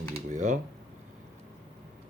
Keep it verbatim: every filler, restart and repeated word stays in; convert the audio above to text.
생기고요.